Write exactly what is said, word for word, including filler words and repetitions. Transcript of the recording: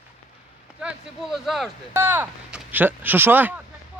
Це було завжди. Що, що? Що?